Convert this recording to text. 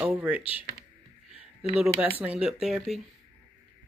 Overage, the little Vaseline lip therapy.